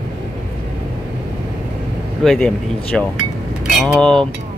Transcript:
瑞典啤酒，然后。